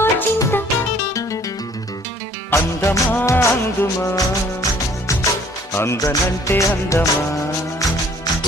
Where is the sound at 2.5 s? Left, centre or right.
Left.